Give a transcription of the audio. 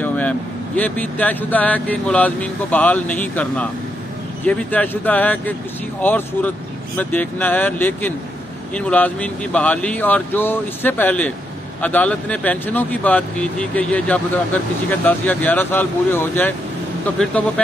हुए हैं। ये भी तयशुदा है कि इन मुलाजमीन को बहाल नहीं करना, ये भी तयशुदा है कि किसी और सूरत में देखना है, लेकिन इन मुलाजमीन की बहाली और जो इससे पहले अदालत ने पेंशनों की बात की थी कि ये जब अगर किसी के 10 या 11 साल पूरे हो जाए तो फिर तो वो।